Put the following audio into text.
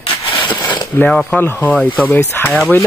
লেওয়া ফল হয়, তবে এই ছায়া বইলে।